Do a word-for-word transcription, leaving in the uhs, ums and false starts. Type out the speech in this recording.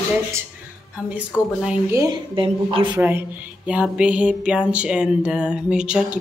That हम इसको बनाएंगे बैम्बू की फ्राई। यहाँ पे है प्याज एंड मिर्चा की।